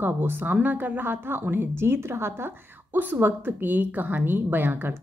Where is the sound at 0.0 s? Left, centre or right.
Right.